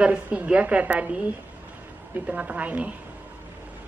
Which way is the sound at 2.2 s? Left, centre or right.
Centre.